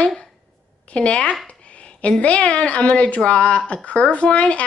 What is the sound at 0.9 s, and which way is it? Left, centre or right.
A woman's voice, left.